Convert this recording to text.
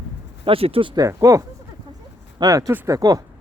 다시 two step, go. 네, two step, go.